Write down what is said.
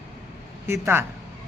ही तार.